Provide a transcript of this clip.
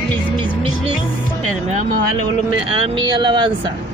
Espérenme, vamos a darle volumen a mi alabanza.